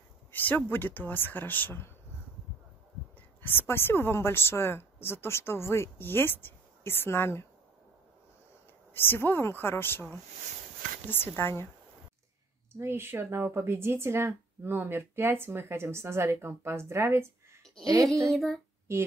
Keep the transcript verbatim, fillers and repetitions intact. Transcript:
Все будет у вас хорошо. Спасибо вам большое за то, что вы есть и с нами. Всего вам хорошего. До свидания. Ну и еще одного победителя, номер пять, мы хотим с Назариком поздравить. Ирина.